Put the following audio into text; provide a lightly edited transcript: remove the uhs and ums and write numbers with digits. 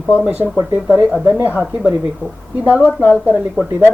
Information ಕೊಟ್ಟಿರ್ತಾರೆ, ಅದನ್ನೇ ಹಾಕಿ ಬರಿಬೇಕು. ಈ 44ರಲ್ಲಿ ಕೊಟ್ಟಿದ್ದಾರೆ.